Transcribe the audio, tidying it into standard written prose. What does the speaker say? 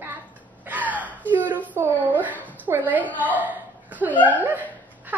Bath. Beautiful toilet. Clean.